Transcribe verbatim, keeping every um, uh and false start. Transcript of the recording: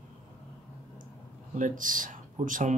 Let's put some.